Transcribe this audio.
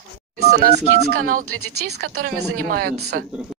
СНС Kids канал для детей, с которыми занимаются.